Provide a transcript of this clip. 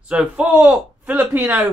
So 4 Filipino